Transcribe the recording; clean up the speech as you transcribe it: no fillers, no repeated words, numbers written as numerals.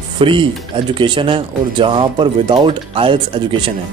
Free education है और जहाँ पर without IELTS education है।